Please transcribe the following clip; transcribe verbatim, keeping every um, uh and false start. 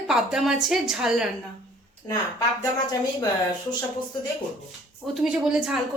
পাবদা মাছের ঝাল রান্না। না, পাবদা মাছ আমি সর্ষে পোস্ত দিয়ে করবো। ও, তুমি যে বললে ঝাল।